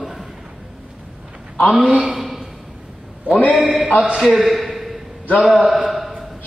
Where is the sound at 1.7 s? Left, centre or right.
Centre.